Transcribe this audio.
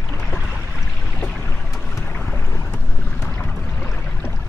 (no speech)